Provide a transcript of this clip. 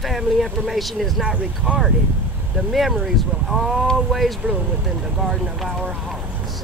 Family information is not recorded, the memories will always bloom within the garden of our hearts.